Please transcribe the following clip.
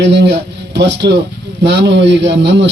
ಹೇಳಿದಂಗೆ ಫಸ್ಟ್ ನಾನು ಈಗ ನನ್ನ.